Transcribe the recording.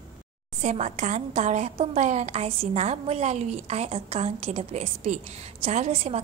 Semakan tarikh pembayaran i-Sinar melalui i-Akaun KWSP. Cara semakan.